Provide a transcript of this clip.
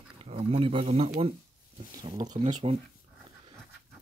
Got a money bag on that one. Let's have a look on this one.